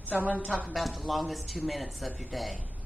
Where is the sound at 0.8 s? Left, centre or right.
Centre.